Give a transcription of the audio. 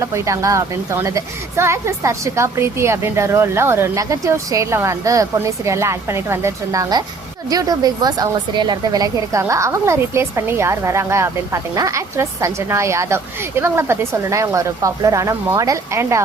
போயிட்டாங்க அப்படின்னு தோணுது. ஸோ ஆக்ட்ரஸ் தர்ஷிகா பிரீத்தி அப்படின்ற ரோலில் ஒரு நெகட்டிவ் ஷேட்ல வந்து பொன்னி சீரியலில் ஆக்ட் பண்ணிட்டு வந்துட்டு இருந்தாங்க. டியூ டு பிக் பாஸ் அவங்க சீரியல்ல இருந்து விலகி இருக்காங்க. அவங்கள ரீப்ளேஸ் பண்ணி யார் வராங்க அப்படின்னு பார்த்தீங்கன்னா ஆக்ட்ரஸ் சஞ்சனா யாதவ். இவங்களை பற்றி சொல்லணும்னா இவங்க ஒரு பாப்புலரான மாடல் அண்ட்